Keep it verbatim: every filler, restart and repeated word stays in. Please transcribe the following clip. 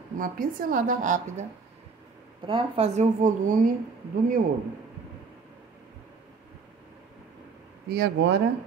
Uma pincelada rápida pra fazer o volume do miolo. E agora,